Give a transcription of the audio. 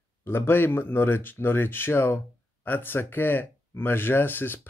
Labai norėčiau, atsakė mažasis.